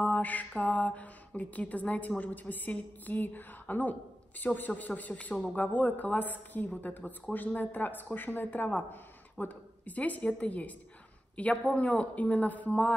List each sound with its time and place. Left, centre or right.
0.0 s mantra: left
11.3 s a man's voice: left